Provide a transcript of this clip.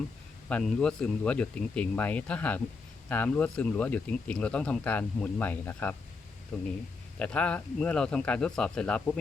มันรั่วซึมหรือว่าหยดติ๋งๆไหมถ้าหากน้ำรั่วซึมหรือว่าหยดติ๋งๆเราต้องทำการหมุนใหม่นะครับ ตรงนี้แต่ถ้าเมื่อเราทำการทดสอบเสร็จแล้วปุ๊บ